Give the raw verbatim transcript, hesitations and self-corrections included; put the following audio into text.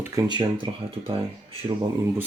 Podkręciłem trochę tutaj śrubą imbusową.